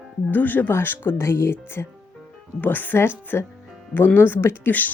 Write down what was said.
дуже важко дається, бо серце воно з батьківщиною.